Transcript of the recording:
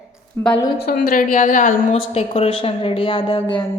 Balloons ಒಂದು ready ಆದರೆ almost decoration ready ಆದಾಗೆ.